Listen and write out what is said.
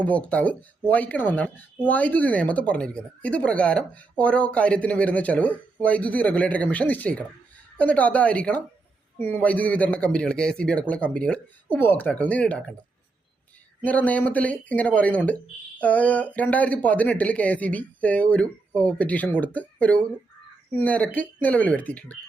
ഉപഭോക്താവ് വഹിക്കണമെന്നാണ് വൈദ്യുതി നിയമത്തിൽ പറഞ്ഞിരിക്കുന്നത്. ഇത് പ്രകാരം ഓരോ കാര്യത്തിനും വരുന്ന ചെലവ് വൈദ്യുതി റെഗുലേറ്ററി കമ്മീഷൻ നിശ്ചയിക്കണം. എന്നിട്ട് അതായിരിക്കണം വൈദ്യുതി വിതരണ കമ്പനികൾ, KSEB അടക്കമുള്ള കമ്പനികൾ ഉപഭോക്താക്കളിൽ നിന്ന് ഈടാക്കേണ്ടത്. അന്നേരം നിയമത്തിൽ ഇങ്ങനെ പറയുന്നുണ്ട്, 2018 KSEB ഒരു പെറ്റീഷൻ കൊടുത്ത് ഒരു നിരക്ക് നിലവിൽ വരുത്തിയിട്ടുണ്ട്.